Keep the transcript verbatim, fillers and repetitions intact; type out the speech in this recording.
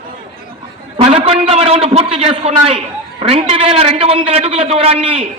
పదకొండవ రౌండ్ పూర్తి చేసుకున్నాయి. రెండు వేల రెండు వందల అడుగుల దూరాన్ని.